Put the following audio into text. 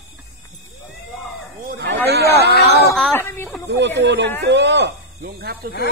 เอาอีกแล้ว เอา สู้สู้ลุงสู้ ลุงครับสู้